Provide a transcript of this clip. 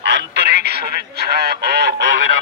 আন্তরিক শুভেচ্ছা ও অভিনন্দন।